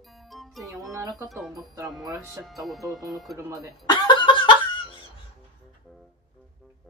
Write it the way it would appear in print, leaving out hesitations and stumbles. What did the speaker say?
普通におならかと思ったら漏らしちゃった、弟の車で。